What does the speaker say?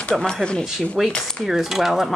Got my Hobonichi Weeks here as well. That